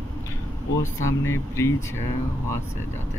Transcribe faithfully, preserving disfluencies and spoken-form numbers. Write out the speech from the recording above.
वो सामने ब्रिज है, वहाँ से जाते हैं।